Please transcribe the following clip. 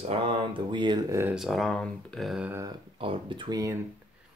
Around the wheel is around or between.